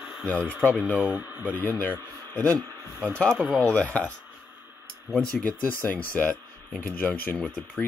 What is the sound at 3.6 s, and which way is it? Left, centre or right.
Speech, centre.